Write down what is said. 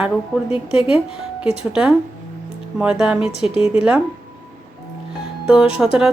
আর উপর দিক থেকে কিছুটা ময়দা আমি ছিটিয়ে দিলাম। তো সচরাচর।